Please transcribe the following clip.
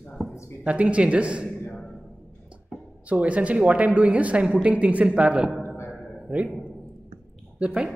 Nothing changes. So essentially what I'm doing is I'm putting things in parallel, right? Is that fine?